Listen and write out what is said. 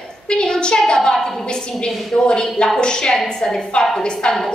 Quindi non c'è da parte di questi imprenditori la coscienza del fatto che stanno